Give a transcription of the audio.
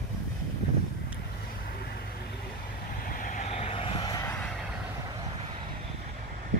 (no speech)